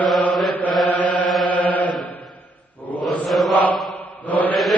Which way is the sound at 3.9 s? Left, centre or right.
Left.